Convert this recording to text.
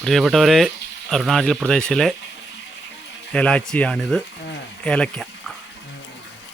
പ്രിയപ്പെട്ടവരെ, അരുണാചൽ പ്രദേശിലെ ഏലാച്ചിയാണിത്. ഏലക്ക.